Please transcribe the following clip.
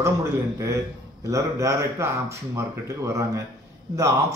முடியலன்ட்டு எல்லாரும் டைரெக்டாக ஆப்ஷன் மார்க்கெட்டுக்கு வராங்க. இந்த ஆப்ஷன்.